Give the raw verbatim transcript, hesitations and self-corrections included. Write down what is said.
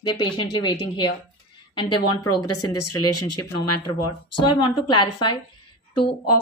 They're patiently waiting here and they want progress in this relationship no matter what. So I want to clarify two of.